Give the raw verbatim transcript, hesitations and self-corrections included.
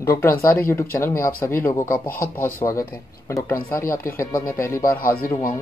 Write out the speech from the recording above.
Doctor Ansari YouTube channel में आप सभी लोगों का बहुत बहुत स्वागत है। मैं डॉक्टर अंसारी आपकी खिदमत में पहली बार हाजिर हुआ हूँ।